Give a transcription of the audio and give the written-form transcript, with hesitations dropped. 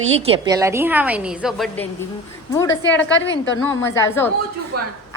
ઈ કે પેલા રિહાવાય નહીં. જો બર્થડે ની મૂડ સેડ કરવી ને તો નો મજા આવે. જો. હું છું પણ.